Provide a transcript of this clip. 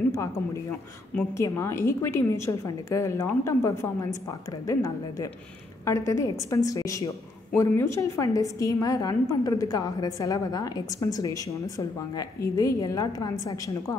பார்க்க முடியும். முக்கியமாக equity mutual ஃபண்டுக்கு long term performance பார்க்குறது நல்லது. அடுத்தது எக்ஸ்பென்ஸ் ரேஷியோ. ஒரு மியூச்சுவல் ஃபண்டு ஸ்கீமை ரன் பண்ணுறதுக்கு ஆகிற செலவை தான் எக்ஸ்பென்ஸ் ரேஷியோன்னு சொல்லுவாங்க. இது எல்லா டிரான்சாக்ஷனுக்கும்.